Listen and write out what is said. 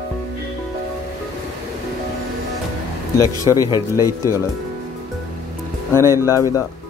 Luxury ഹെഡ്ലൈറ്റുകൾ, അങ്ങനെ എല്ലാവിധ.